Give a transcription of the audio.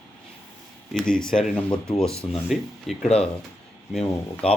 ఇది శారీ నెంబర్ 2 వస్తుందండి. ఇక్కడ మేము ఒక.